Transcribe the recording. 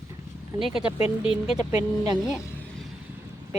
อันนี้ก็จะเป็นดินก็จะเป็นอย่างนี้